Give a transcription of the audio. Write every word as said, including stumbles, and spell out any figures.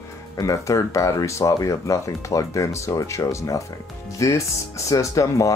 In the third battery slot, we have nothing plugged in, so it shows nothing. This system